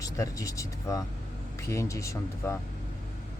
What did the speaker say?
42 52.